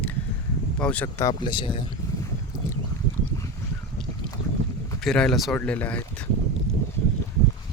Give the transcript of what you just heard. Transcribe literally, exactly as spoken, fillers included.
पाहू शकता, आपल्या शेळ्या फिरायला सोडलेल्या आहेत.